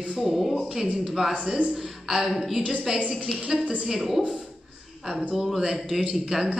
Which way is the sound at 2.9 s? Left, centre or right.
Right.